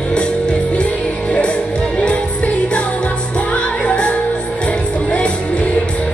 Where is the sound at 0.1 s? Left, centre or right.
Left.